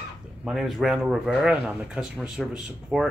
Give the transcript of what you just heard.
My name is Randall Rivera, and I'm the customer service support.